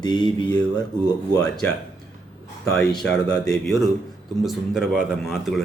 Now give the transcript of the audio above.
ದೇವಿಯವ ಉವಾಚ. ತಾಯಿ ಶಾರದಾ ದೇವಿಯವರು ತುಂಬ ಸುಂದರವಾದ ಮಾತುಗಳನ್ನು.